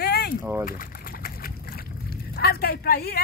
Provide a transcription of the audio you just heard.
Olha. Ah, quer ir pra aí?